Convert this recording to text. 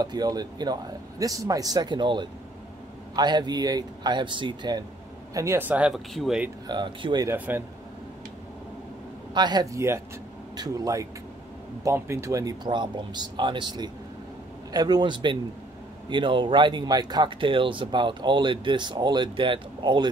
The OLED, you know, this is my second OLED. I have E8, I have C10, and yes, I have a Q8, Q8FN. I have yet to like bump into any problems, honestly. Everyone's been, you know, riding my cocktails about OLED this, OLED that, OLED.